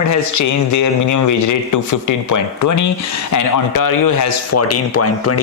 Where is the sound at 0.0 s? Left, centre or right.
Left.